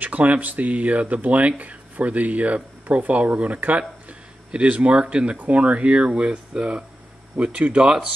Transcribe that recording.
Which clamps the blank for the profile we're going to cut. It is marked in the corner here with two dots.